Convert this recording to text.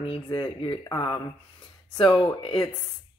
Needs it. So it's